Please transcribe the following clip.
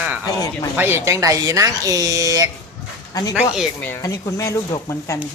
พระเอกใหม่ พระเอกจังใดนางเอก อันนี้ก็ นางเอกแม่ อันนี้คุณแม่ลูกดกเหมือนกัน